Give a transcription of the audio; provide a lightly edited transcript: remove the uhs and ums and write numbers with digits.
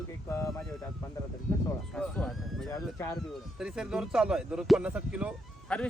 एक माझ्या होते आज 15 तारीख ना, 16, म्हणजे अजून 4 दिवस. तरी सर दररोज चालू आहे, दररोज 50-60 किलो.